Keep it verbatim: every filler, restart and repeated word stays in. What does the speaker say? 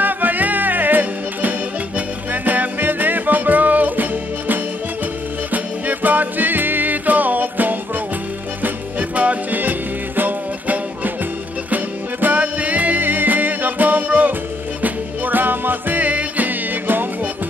Travailler, mais n'est plus pombro. J'ai parti dans Pombro, j'ai parti dans Pombro, j'ai parti dans Pombro pour ramasser du gombo.